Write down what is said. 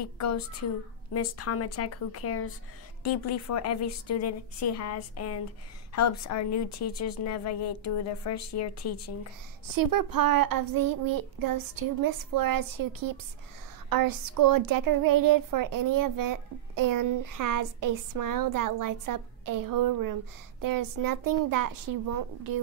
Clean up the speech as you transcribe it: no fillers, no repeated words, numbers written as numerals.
Goes to Miss Tomachek, who cares deeply for every student she has and helps our new teachers navigate through their first year teaching. Super Par of the Week goes to Miss Flores, who keeps our school decorated for any event and has a smile that lights up a whole room. There is nothing that she won't do.